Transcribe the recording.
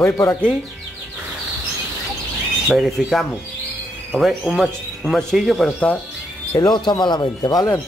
¿Veis por aquí? Verificamos. ¿Lo veis? Un machillo, pero está... El ojo está malamente, ¿vale?